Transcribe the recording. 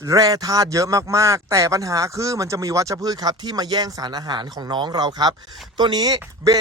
แร่ธาตุเยอะมากๆ แต่ปัญหาคือมันจะมีวัชพืชครับที่มาแย่งสารอาหารของน้องเราครับ ตัวนี้เบ